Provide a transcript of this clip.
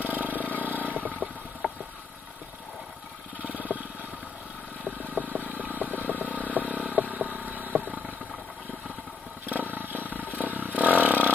(no speech)